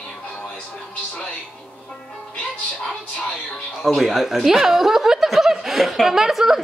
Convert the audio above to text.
Your voice, and I'm just like, bitch, I'm tired. Oh wait, I Yeah, what the fuck? I might as well have.